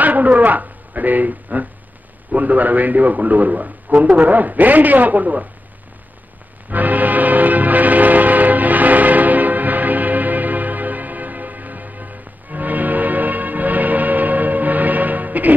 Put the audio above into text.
கொண்டு வருவா? அடே, கொண்டு வர வேண்டியவ கொண்டு வருவா. கொண்டு வர வேண்டியவ கொண்டு வர.